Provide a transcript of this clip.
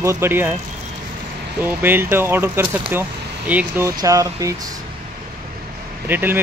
बहुत बढ़िया है। तो बेल्ट ऑर्डर कर सकते हो, 1, 2, 4 पीस रिटेल में।